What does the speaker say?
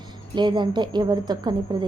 లేదంటే ఎవరు తొక్కని ప్రదేశం.